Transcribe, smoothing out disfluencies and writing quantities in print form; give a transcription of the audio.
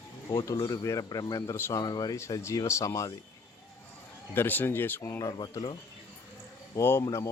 పోతులూరి వీరబ్రహ్మేంద్ర స్వామి వారి సజీవ సమాధి దర్శనం చేసుకున్నారు భక్తులు. ఓం నమో.